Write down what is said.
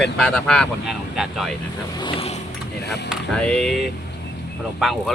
เป็นปลาตะภาพผลงานของจ่าจ่อยนะครับ นี่นะครับ ใช้ ขนมปังหัวกะ